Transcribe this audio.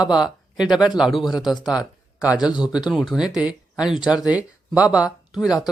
बाबा हे डब्यात लाडू भरत असतात. काजल झोपेतून उठून येते आणि विचारते, बाबा तुम्ही रात्र